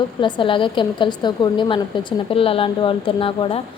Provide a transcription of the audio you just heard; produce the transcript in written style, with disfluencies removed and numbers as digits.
Plus అలాగే కెమికల్స్తో కూడి మన చిన్నపిల్లలు అలాంటి వాళ్ళు తిన్నా కూడా.